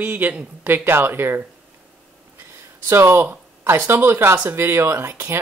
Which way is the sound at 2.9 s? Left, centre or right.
Right.